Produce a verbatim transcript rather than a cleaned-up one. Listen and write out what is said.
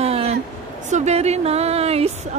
So very nice.